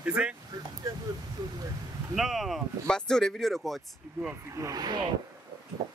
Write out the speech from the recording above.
You say? No. But still, the video records. You go off, you go off.